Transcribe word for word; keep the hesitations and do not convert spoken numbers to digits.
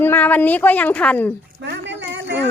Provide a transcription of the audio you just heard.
มาวันนี้ก็ยังทัน มาแม่แลนแล้ว